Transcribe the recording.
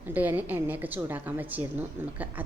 എന്നിട്ട് ഞാൻ എണ്ണയൊക്കെ ചൂടാക്കാൻ വെച്ചിരുന്നു. നമുക്ക്.